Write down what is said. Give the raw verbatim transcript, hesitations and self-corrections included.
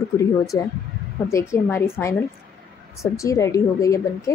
कुरकुरी हो जाए। और देखिए हमारी फाइनल सब्जी रेडी हो गई है बनके।